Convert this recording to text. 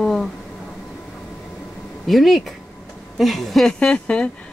Unique. Yes.